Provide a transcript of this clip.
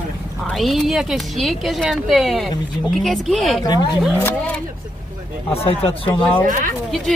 Ai, que chique, gente. O que que é isso aqui? Creme de ninho. Açaí tradicional. Que